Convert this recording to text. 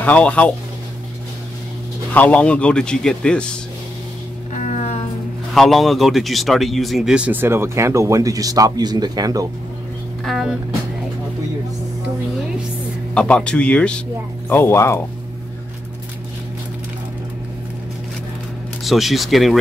How long ago did you get this? How long ago did you start using this instead of a candle? When did you stop using the candle? 2 years. 2 years. About 2 years? Yes. Oh wow. So she's getting ready.